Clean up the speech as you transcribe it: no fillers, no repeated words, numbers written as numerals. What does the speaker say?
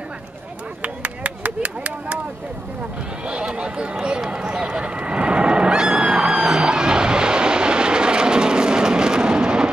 I don't know if it's gonna.